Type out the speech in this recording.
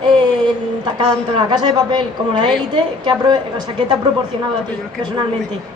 Tanto La Casa de Papel como la Élite, o sea, ¿qué te ha proporcionado a ti personalmente?